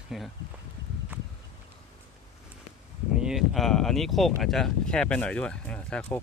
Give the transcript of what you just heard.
เนี่ย อันนี้โคกอาจจะแคบไปหน่อยด้วยถ้าโคก